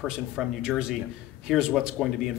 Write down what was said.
Person from New Jersey, here's what's going to be.